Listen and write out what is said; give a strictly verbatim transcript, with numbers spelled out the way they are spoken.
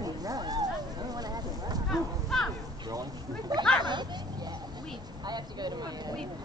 Run. The only one I had to run. Really? Yeah. I have to go to my.